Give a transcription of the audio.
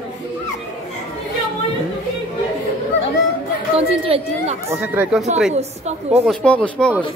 Concentrate, relax. Concentrate, concentrate. Focus, focus. Focus, focus, focus.